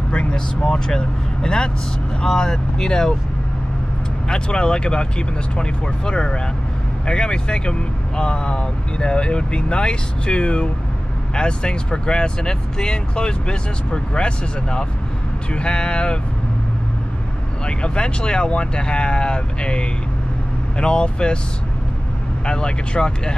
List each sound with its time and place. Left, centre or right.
0.1 s vehicle: left
0.7 s speech: centre
4.3 s speech: left
17.6 s speech: left
22.5 s speech: left